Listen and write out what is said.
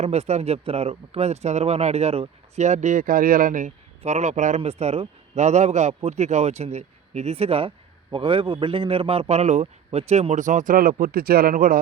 ప్రారంభిస్తారని చెప్తున్నారు. ముఖ్యమంత్రి చంద్రబాబు నాయుడు గారు సిఆర్డీఏ కార్యాలయాన్ని త్వరలో ప్రారంభిస్తారు. దాదాపుగా పూర్తి కావచ్చింది. ఈ దిశగా ఒకవైపు బిల్డింగ్ నిర్మాణ పనులు వచ్చే 3 సంవత్సరాల్లో పూర్తి చేయాలని కూడా.